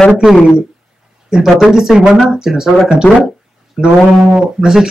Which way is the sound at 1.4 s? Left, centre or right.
Centre.